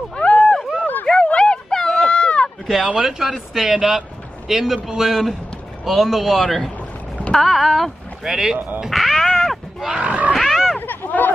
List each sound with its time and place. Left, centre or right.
0.1 s a sound: left
1.7 s a sound: centre
2.0 s run: left
3.0 s speech: centre
8.2 s speech: centre
8.5 s speech: right
8.9 s cat: centre
9.9 s wild animals: right
10.3 s pig: centre
10.8 s hubbub: left
11.1 s a sound: left